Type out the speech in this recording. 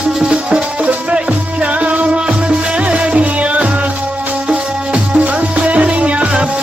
سبھے اچھا ہن تیریاں، تیریاں۔